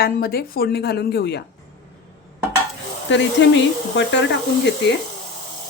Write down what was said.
पॅनमध्ये फोडणी घालून घेऊया. तर इथे मी बटर टाकून घेते.